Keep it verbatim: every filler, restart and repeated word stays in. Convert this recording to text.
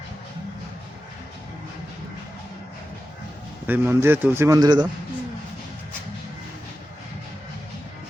এই মন্দিরে, তুলসী মন্দিরে দাও।